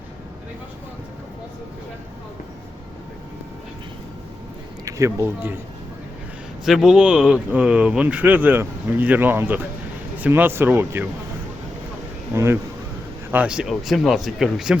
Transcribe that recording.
En ik was gewoon te kapot om te zeggen van... Обалдеть. Це було в Еншеде в Нідерландах 17 років. Вони, 17, кажу, 7.